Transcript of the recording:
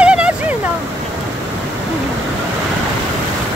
أنا اجي هنا.